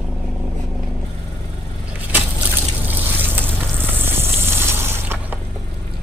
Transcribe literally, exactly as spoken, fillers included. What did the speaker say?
(no speech)